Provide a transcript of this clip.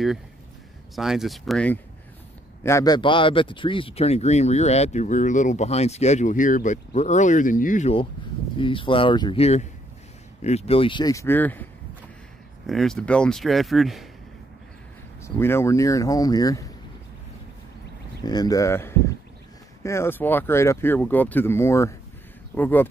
Here, signs of spring. Yeah, I bet, Bob, I bet the trees are turning green where you're at. We're a little behind schedule here, but we're earlier than usual. These flowers are here. Here's Billy Shakespeare. And there's the Belden Stratford. So we know we're nearing home here. And yeah, let's walk right up here. We'll go up to the moor. We'll go up.